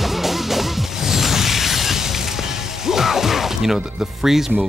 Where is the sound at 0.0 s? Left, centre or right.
Centre.